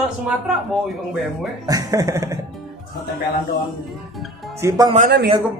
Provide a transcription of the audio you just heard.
Sumatera bawa Ipang BMW. Tempelan doang. Si Ipang mana nih ya? Gue